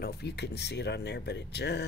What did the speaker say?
Know if you can see it on there, but it just